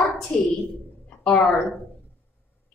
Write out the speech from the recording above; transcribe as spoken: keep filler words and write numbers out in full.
Teeth are